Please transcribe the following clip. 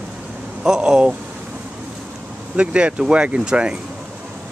Uh-oh. Look at that, the wagon train.